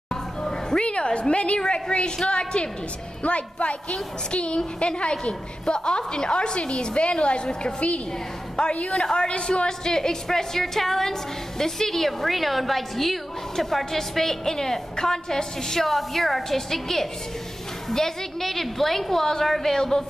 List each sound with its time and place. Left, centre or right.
0.1 s a sound: left
0.7 s a sound: left
1.3 s a woman's voice: left
8.7 s a woman's voice: left
9.0 s a man's voice: left
9.3 s a woman's voice: left
9.7 s a woman's voice: centre
15.8 s a woman's voice: centre